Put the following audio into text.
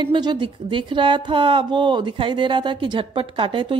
में जो दिख रहा था वो दिखाई दे रहा था कि झटपट काटे, तो।